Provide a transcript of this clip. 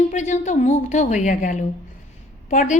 পর্যন্ত মুগ্ধ হইয়া গেল। পরদিন।